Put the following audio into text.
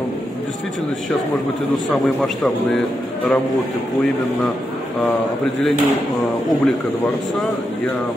Действительно, сейчас, может быть, идут самые масштабные работы по именно определению облика дворца. Я